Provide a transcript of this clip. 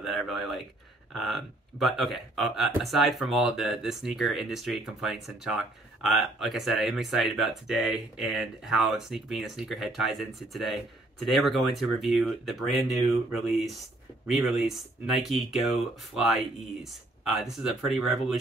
That I really like. But okay, aside from all the sneaker industry complaints and talk, like I said, I am excited about today and how being a sneakerhead ties into today. Today we're going to review the brand new re-released Nike Go FlyEase. This is a pretty revolutionary